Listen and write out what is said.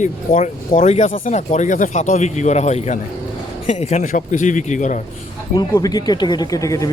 করই গাছ আছে না, করই গাছের ফাতাও বিক্রি করা হয় এখানে। এখানে সব কিছুই বিক্রি করা হয়। ফুলকপিকে কেটে কেটে কেটে কেটে।